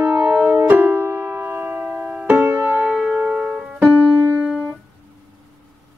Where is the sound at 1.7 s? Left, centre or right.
Centre.